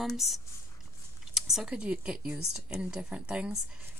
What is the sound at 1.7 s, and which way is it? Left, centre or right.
A woman's voice, centre.